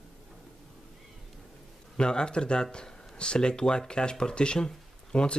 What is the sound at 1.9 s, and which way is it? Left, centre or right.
Speech, left.